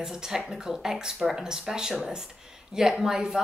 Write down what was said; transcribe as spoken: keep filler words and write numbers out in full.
As a technical expert and a specialist, yet my